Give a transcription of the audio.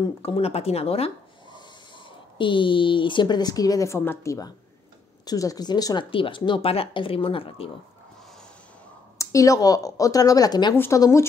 como una patinadora y siempre describe de forma activa. Sus descripciones son activas, no para el ritmo narrativo. Y luego, otra novela que me ha gustado mucho.